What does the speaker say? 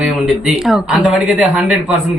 ఉండిద్ది. అంతవరకు అయితే 100%